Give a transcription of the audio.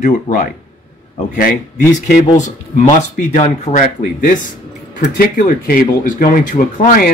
Do it right. Okay? These cables must be done correctly. This particular cable is going to a client.